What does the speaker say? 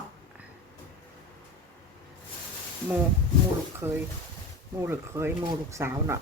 หมู่ลูกเขย หมู่ลูกเขยหมู่ลูกสาวเนาะ